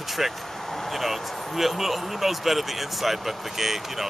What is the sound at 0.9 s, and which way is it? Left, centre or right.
Speech, centre.